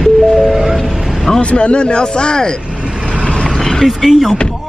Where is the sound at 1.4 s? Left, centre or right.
Left.